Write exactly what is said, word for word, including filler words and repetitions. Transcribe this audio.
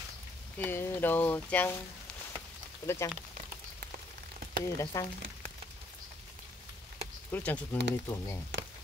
クロちゃん、クロちゃん、クロさん、クロちゃんちょっと濡れとうね。